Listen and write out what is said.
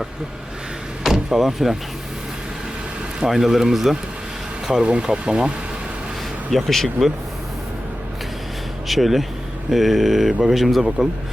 Falan filan. Aynalarımızda karbon kaplama. Yakışıklı. Şöyle bagajımıza bakalım.